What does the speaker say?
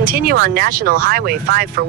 Continue on National Highway 5 for